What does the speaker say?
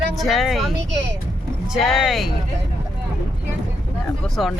ಜೈ. ಸ್ವಾಮಿಗೆ. ಜೈ. ಯಾಕೋ ಸೌಂಡ್.